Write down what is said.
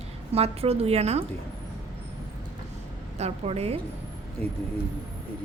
মাত্র 2 আনা। 2 আনা। তারপরে এই।